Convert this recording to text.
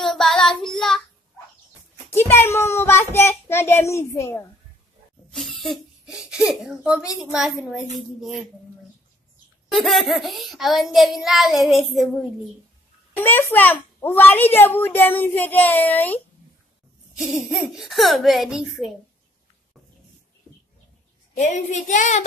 Anba lavil la. Ki bèl moman w pase nan 2020 an? On pitit ma fin wè se ki te reponn mwen. Avan m te vin lave veso pou li. Men frè m, ou valide pou 2021 an wi. Bèdi frè m. 2021.